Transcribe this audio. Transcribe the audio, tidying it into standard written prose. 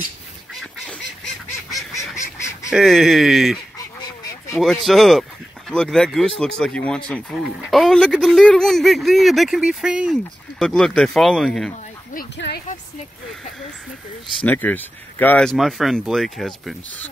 Hey, what's up? Look, that goose looks like he wants some food. Oh, look at the little one back there. They can be friends. Look, look, they're following him. Wait, can I have Snickers? Wait, where's Snickers? Snickers. Guys, my friend Blake has been